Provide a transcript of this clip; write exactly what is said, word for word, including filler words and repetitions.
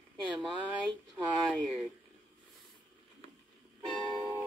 Am I tired.